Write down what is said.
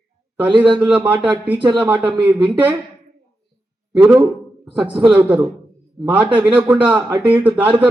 తల్లిదండ్రుల మాట, టీచర్ల మాట మీరు వింటే మీరు సక్సెస్ఫుల్ అవుతారు. మాట వినకుండా అటు ఇటు దారి.